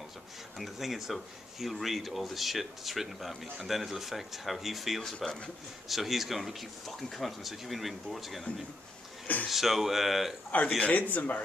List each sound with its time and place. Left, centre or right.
0.6 s speech: centre
10.5 s speech: left